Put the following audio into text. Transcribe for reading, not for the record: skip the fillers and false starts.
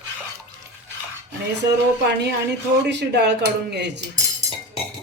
आणि हे सर्व पाणी आणि थोडीशी डाळ काढून घ्यायची.